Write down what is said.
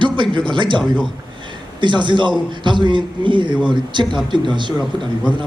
ရုပ်ပိတ်ပြီးတော့လိုက်ကြပြီတော့တေချာစဉ်းစားအောင်ဒါဆိုရင်မင်းဟိုချက်တာပြုတ်တာလျှော်တာဖွတ်တာတွေဝါသနာ။